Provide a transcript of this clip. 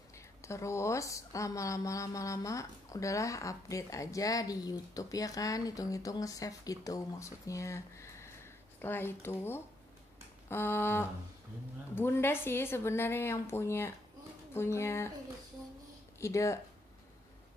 Terus lama-lama udahlah update aja di YouTube ya kan, hitung-hitung nge-save gitu maksudnya. Setelah itu Bunda sih sebenarnya yang punya ide.